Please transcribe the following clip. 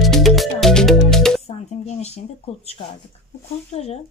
İki tane 18 santim genişliğinde kulp çıkardık. Bu kulpları